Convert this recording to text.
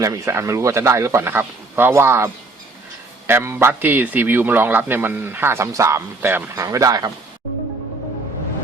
แรมอีกสักอันไม่รู้ว่าจะได้หรือเปล่านะครับ เพราะว่า แอมบัสที่ CPU มันรองรับเนี่ยมัน 533 แต่หาไม่ได้ครับ